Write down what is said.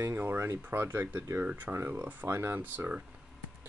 Or any project that you're trying to finance or.